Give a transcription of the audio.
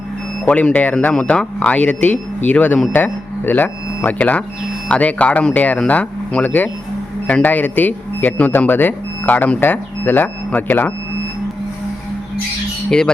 கோழி முட்டையாக இருந்தால் மொத்தம் 1020 முட்டை இதில் வைக்கலாம். அதே காடை முட்டையாக இருந்தால் உங்களுக்கு 2850 காடை முட்டை இதில் வைக்கலாம். இது.